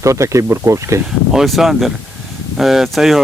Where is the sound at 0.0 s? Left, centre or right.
Right.